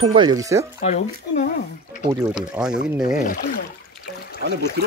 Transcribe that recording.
통발 여기 있어요? 아, 여기 있구나. 어디 어디? 아, 여기 있네. 안에 뭐 들어?